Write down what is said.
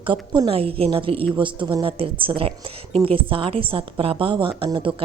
ಕಪ್ಪು ನಾಯಿಗೆ ಏನಾದರೂ ಈ ವಸ್ತುವನ್ನು ತಿರುಗಿಸಿದ್ರೆ ನಿಮಗೆ 7.5 ಪ್ರಭಾವ ಅನ್ನೋದು.